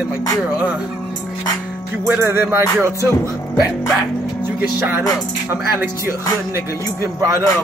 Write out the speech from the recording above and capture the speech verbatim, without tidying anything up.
My girl, uh. You wetter than my girl too. Back, back. You get shot up. I'm Alex G, a hood nigga. You been brought up.